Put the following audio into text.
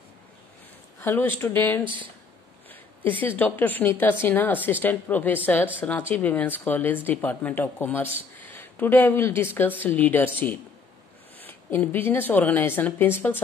Hello students, this is Dr. Sunita Sinha, Assistant Professor, Ranchi Women's College, Department of Commerce. Today I will discuss leadership. In business organization, principles.